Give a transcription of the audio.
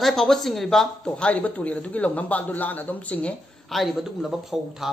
ꯀꯗꯥꯏ ꯐꯥꯎꯕ ꯆꯤꯡꯉꯤꯕ? ꯇꯣ ꯍꯥꯏꯔꯤꯕ ꯇꯨꯔꯦꯜ ꯑꯗꯨꯒꯤ ꯂꯧꯅꯝꯕꯥꯜꯗꯨ ꯂꯥꯟꯅ ꯑꯗꯨꯝ ꯆꯤꯡꯉꯦ꯫ ꯍꯥꯏꯔꯤꯕ ꯑꯗꯨꯒꯨꯝꯂꯕ ꯐꯧ ꯊꯥꯕ꯫